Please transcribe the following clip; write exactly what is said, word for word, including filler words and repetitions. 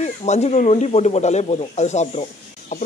மஞ்சள் தூள் ஒண்டி போட்டு போட்டாலே போதும், அது சாப்பிட்ரும். அப்புறம்.